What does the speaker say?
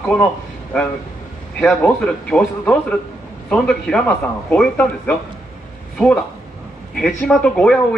校の部屋どうする、教室どうする。その時平松さんはこう言ったんですよ。そうだ、ヘチマとゴーヤを植